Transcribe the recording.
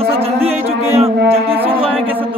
اساں جلدی آئی چکے ہاں، جلدی اس تو آئے کہ اساں۔